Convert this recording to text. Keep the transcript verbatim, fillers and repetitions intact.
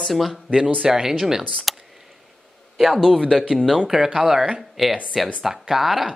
Denunciar rendimentos. E a dúvida que não quer calar é se ela está cara.